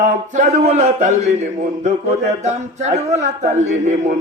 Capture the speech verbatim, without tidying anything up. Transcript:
చదువుల తల్లిని ముందుకు తెద్దాం, చదువుల తల్లిని. ముందు.